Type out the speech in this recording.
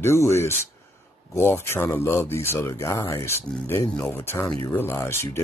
Do is go off trying to love these other guys, and then over time you realize you didn't.